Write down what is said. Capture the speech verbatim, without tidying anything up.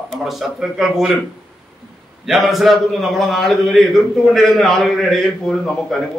നമ്മുടെ ശത്രുക്കൾ പോലും, ഞാൻ മനസ്സിലാക്കുന്നു, നമ്മളെ നാളിതുവരെ എതിർത്തുകൊണ്ടിരുന്ന ആളുകളുടെ ഇടയിൽ പോലും നമുക്ക് അനുകൂല.